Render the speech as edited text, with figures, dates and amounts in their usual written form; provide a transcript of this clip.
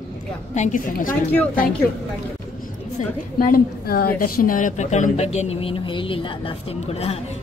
Thank you so much. Thank you, thank you, thank you. ಸರಿ madam, Darshan ಅವರ ಪ್ರಕರಣದ ಬಗ್ಗೆ ನೀವೇನು ಹೇಳಿಲ್ಲ ಲಾಸ್ಟ್ ಟೈಮ್ ಕೂಡ.